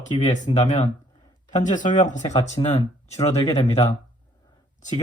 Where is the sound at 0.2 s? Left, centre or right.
Left.